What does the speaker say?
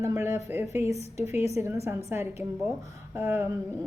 നമ്മൾ face to face ഇരുന്ന് സംസാരിക്കുമ്പോൾ.